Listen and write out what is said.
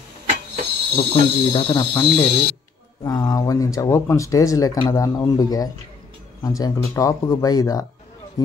ಬೊಕ್ಕೊಂಜಿ ದಾದನ ಪಂಡೆರ್ ಒಂಜಿಂಚ open stage ಲೆಕ್ಕನ ದಾನ್ನ ಉಂಡುಗೆ. ಅಂಚ ಎಂಕುಲು ಟಾಪ್ ಗ್ ಬೈದ.